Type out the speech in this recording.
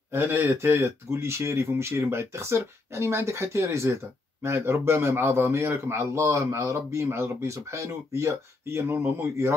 أنا تايا تقول لي شريف ومش شريف، من بعد تخسر، يعني ما عندك حتى résultat. ربما مع ضميرك، مع الله، مع ربي سبحانه. هي normalement.